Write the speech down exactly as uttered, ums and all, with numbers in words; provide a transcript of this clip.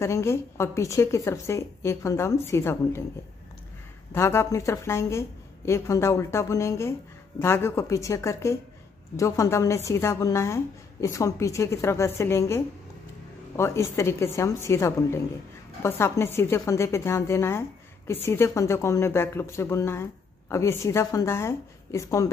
करेंगे और पीछे की तरफ से एक फंदा हम सीधा बुन लेंगे। धागा अपनी तरफ लाएंगे, एक फंदा उल्टा बुनेंगे, धागे को पीछे करके जो फंदा हमने सीधा बुनना है इसको हम पीछे की तरफ ऐसे लेंगे और इस तरीके से हम सीधा बुन लेंगे। बस आपने सीधे फंदे पे ध्यान देना है कि सीधे फंदे को हमने बैक लूप से बुनना है। अब ये सीधा फंदा है, इसको हम।